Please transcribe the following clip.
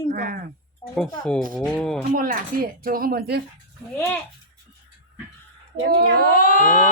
โอ้โห ข้างบนล่ะพี่โชว์ข้างบนสิ นี่ เดี๋ยวพี่ โอ้